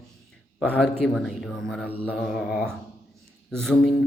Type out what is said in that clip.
পাহাড়কে বানাইলো আমার আল্লাহ, জমিন।